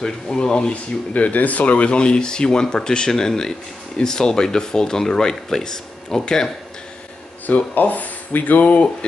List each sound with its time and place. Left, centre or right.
0.0 s speech: centre
1.1 s speech: left; by 6.5 s centre
7.4 s speech: left